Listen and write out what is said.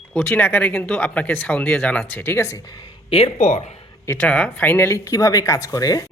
কঠিন আকারে কিন্তু আপনাকে সাউন্ড দিয়ে জানাচ্ছে, ঠিক আছে। এরপর এটা ফাইনালি কিভাবে কাজ করে।